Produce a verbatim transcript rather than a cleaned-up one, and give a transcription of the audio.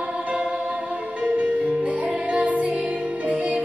Verla sin.